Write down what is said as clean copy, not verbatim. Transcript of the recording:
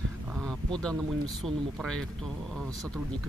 По данному инвестиционному проекту сотрудниками